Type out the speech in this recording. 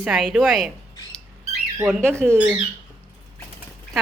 ใส่ด้วย ผลก็คือ